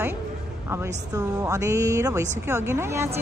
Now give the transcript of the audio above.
है। अब यस्तो अँधेरो भइसक्यो अघि नै। यहाँ चाहिँ।